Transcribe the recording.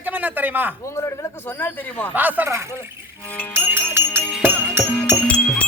என்ன தெரியுமா? உங்களோட விளக்கு சொன்னால் தெரியுமா? வா சொல்றேன்.